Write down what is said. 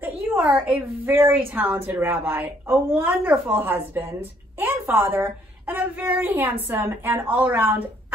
That you are a very talented rabbi, a wonderful husband and father, and a very handsome and all-around